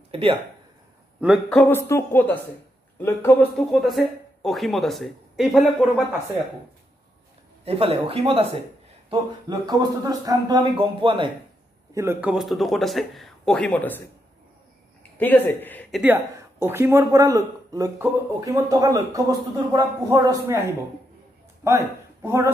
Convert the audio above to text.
এতিয়া লক্ষ্যবস্তু ক'ত আছে? লক্ষ্যবস্তু ক'ত আছে? অসীমত আছে। এইফালে ক'ৰবাত আছে, আকৌ এইফালে অসীমত আছে। তো লক্ষ্যবস্তুটোৰ স্থানটো আমি গম পোৱা নাই। সেই লক্ষ্যবস্তুটো ক'ত আছে? অসীমত আছে। ঠিক আছে। এতিয়া অসীমৰ পৰা লক্ষ্য, অসীমত থকা লক্ষ্যবস্তুটোৰ পৰা পোহৰ ৰশ্মি আহিব, হয়, পোহৰ।